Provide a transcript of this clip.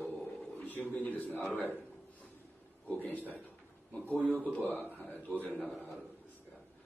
俊敏にですね、ROI 貢献したいと、こういうことは当然ながらあるわけですが。